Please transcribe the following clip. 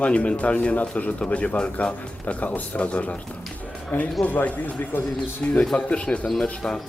Mentalnie na to, że to będzie walka taka ostra, zażarta. And it was like this because if you see No i faktycznie ten mecz tak.